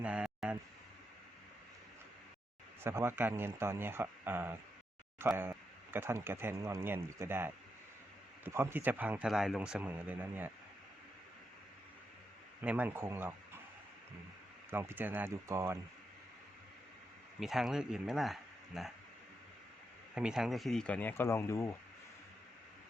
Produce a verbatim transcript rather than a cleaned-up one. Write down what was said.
นาน สภาวะการเงินตอนนี้เขาอ่า เขากระท่อนกระแท่นงอนแง่นอยู่ก็ได้ หรือพร้อมที่จะพังทลายลงเสมอเลยนะเนี่ย ไม่มั่นคงหรอก ลองพิจารณาดูก่อน มีทางเลือกอื่นไหมล่ะนะ ถ้ามีทางเลือกที่ดีกว่านี้ก็ลองดู